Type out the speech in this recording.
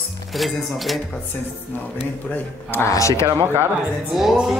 390, 490, por aí. Ah, achei que era mó caro.